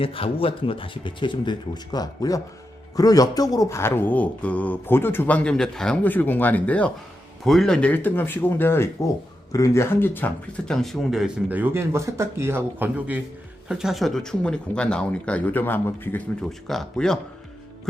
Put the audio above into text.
가구 같은 거 다시 배치해 주시면 되게 좋으실 것 같고요. 그리고 옆쪽으로 바로 그 보조 주방 겸 이제 다용도실 공간인데요. 보일러 이제 1등급 시공되어 있고, 그리고 이제 환기창, 픽스창 시공되어 있습니다. 여기는 뭐 세탁기하고 건조기 설치하셔도 충분히 공간 나오니까 요 점을 한번 비교했으면 좋으실 것 같고요.